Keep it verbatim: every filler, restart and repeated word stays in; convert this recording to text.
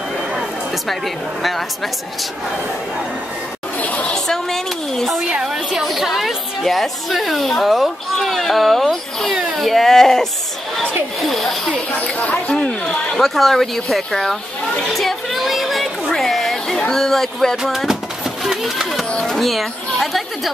This might be my last message. So many. Oh yeah, I want to see all the colors? Yes. Boom. Oh. Boom. Oh. Boom. Yes. Take your pick. Mm. What color would you pick, girl? Definitely like red. Blue, like red one? Pretty cool. Yeah. I'd like the double.